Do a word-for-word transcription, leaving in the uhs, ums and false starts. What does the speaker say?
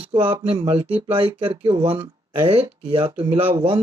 इसको आपने मल्टीप्लाई करके वन ऐड किया तो मिला वन।